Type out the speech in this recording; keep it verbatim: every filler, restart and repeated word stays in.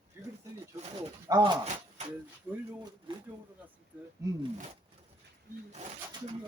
비글성이 적고 아, 예, 논리적으로 논리적으로 갔을 때 음. 이.